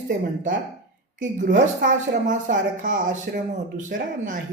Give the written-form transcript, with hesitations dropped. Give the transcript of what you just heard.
ते म्हणतात की गृहस्थाश्रमासारखा आश्रम दुसरा नाही.